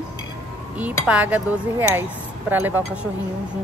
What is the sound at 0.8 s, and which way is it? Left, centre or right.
Speech, centre.